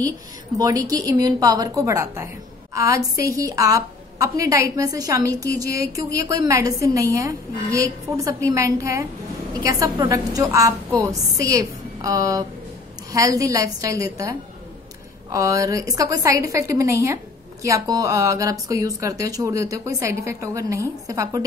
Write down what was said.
Body की immune power को बढ़ाता है। आज से ही आप अपनी डाइट में से शामिल कीजिए, क्योंकि ये कोई मेडिसिन नहीं है, ये एक फूड सप्लीमेंट है, एक ऐसा प्रोडक्ट जो आपको safe healthy lifestyle देता है और इसका कोई साइड इफेक्ट भी नहीं है कि आपको अगर आप इसको यूज करते हो, छोड़ देते हो, कोई साइड इफेक्ट होगा नहीं, सिर्फ आपको।